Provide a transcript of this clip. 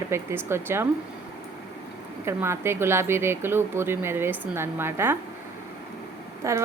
పైకి తీసుకొచ్చాం. ఇక్కడ మా అత్తయ్య గులాబీ రేకులు పూరి మీద వేస్తుంది అనమాట. తర్వాత.